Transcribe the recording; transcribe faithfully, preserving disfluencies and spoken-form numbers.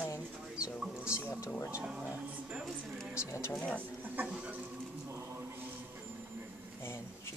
So we'll see afterwards how uh, it's gonna turn out. And she